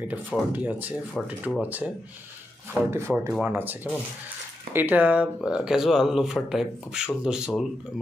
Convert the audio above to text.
এটা 40 আছে, 42 আছে, 40, 41 আছে, কেমন? এটা casual loafer type, খুব সুন্দর সোল।